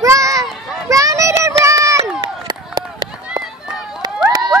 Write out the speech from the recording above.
Run! Run, Aiden, run!